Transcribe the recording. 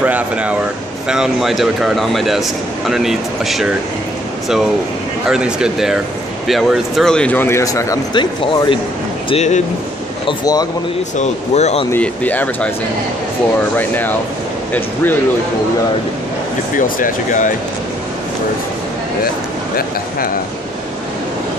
For half an hour, found my debit card on my desk underneath a shirt, so everything's good there. But yeah, we're thoroughly enjoying the Guinness Factory. I think Paul already did a vlog of one of these, so we're on the advertising floor right now. It's really, really cool. We got our big old statue guy first. Yeah.